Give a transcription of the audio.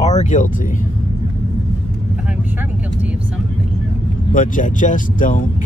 Are guilty. I'm sure I'm guilty of something. But you just don't.